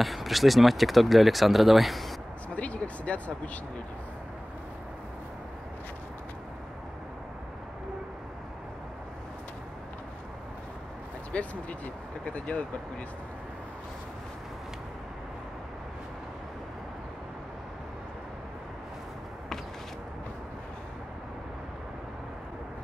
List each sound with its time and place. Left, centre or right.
0.0 s speech: centre
2.5 s vehicle: left
11.3 s speech: left